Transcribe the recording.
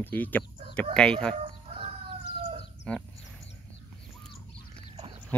Chỉ chụp cây thôi. Đó.